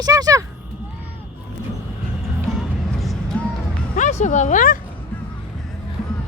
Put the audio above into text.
আসো আসো বাবা।